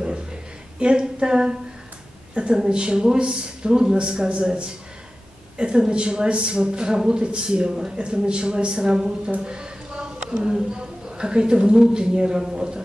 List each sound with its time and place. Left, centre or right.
0.7 s speech: right